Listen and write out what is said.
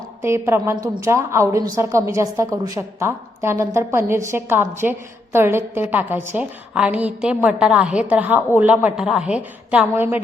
ते प्रमाण तुमच्या आवडीनुसार कमी जास्त करू शकता. त्यानंतर पनीरचे काप जे तळलेत ते टाकायचे आणि इथे मटार आहे, तर हा ओला मटार आहे, त्यामुळे मी.